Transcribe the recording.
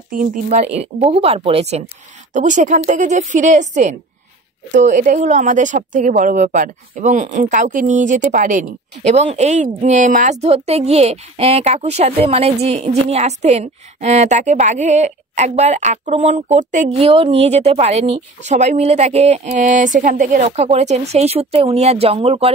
তিনবার বহুবার পড়েছেন, তবু সেখান থেকে যে ফিরে এসছেন, তো এটাই হলো আমাদের সব থেকে বড় ব্যাপার। এবং কাউকে নিয়ে যেতে পারেনি। এবং এই মাছ ধরতে গিয়ে কাকুর সাথে মানে যিনি আসতেন তাকে বাঘে একবার আক্রমণ করতে গিয়েও নিয়ে যেতে পারেনি, সবাই মিলে তাকে সেখান থেকে রক্ষা করেছেন। সেই সূত্রে উনি আর জঙ্গল করেন।